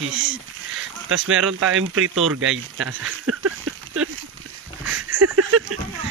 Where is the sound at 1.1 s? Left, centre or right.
Right.